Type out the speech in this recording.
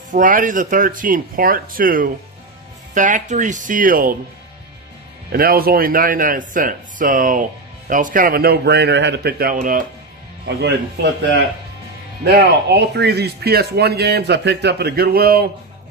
Friday the 13th Part 2, factory sealed, and that was only 99 cents. So that was kind of a no-brainer. I had to pick that one up. I'll go ahead and flip that. Now, all three of these PS1 games I picked up at a Goodwill.